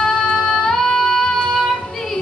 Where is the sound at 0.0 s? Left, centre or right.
Centre.